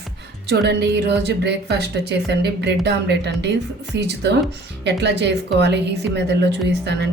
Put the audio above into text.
చూడండి, ఈరోజు బ్రేక్ఫాస్ట్ వచ్చేసండి బ్రెడ్ ఆమ్లెట్ అండి. సీజుతో ఎట్లా చేసుకోవాలి ఈజీ మెథడ్లో చూపిస్తానండి.